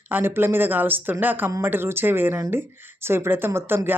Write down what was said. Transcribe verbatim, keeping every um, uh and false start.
ఆ నిప్పుల మీద కాలుస్తుండే ఆ కమ్మటి రుచే వేరండి. సో ఇప్పుడైతే మొత్తం గ్యాస్.